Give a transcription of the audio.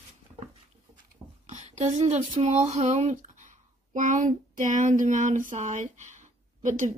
Dozens of small homes wound down the mountainside, but the